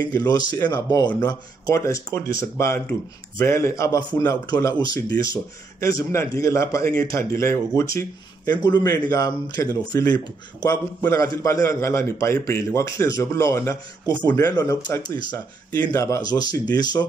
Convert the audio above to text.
Ingelosi engabonwa kodwa isiqondise kubantu vele abafuna ukuthola usindiso. Ezimnandi ke lapha engiyithandileyo ukuthi enkulumeni kaMthende noPhilip kwakubonakala ukuthi libaleka kangakanani iBhayibheli, kwakuhlezwe kulona, kufundelwa nokucacisa indaba zosindiso.